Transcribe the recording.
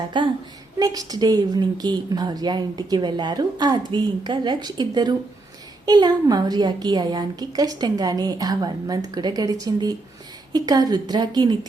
Next day ఈవినింగ్కి Maurya ఇంటికి వెళ్ళారు ఆద్వి ఇంకా రక్ష్ ఇద్దరు. ఇలా మౌర్యకి అయాన్కి కష్టంగానే ఆ 1 మంత్ కూడా గడిచింది. ఇక రుద్రాకి నిత్య.